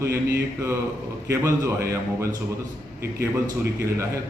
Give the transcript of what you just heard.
यांनी एक केबल जो आहे, या मोबाईलसोबतच एक केबल चोरी केलेला आहे.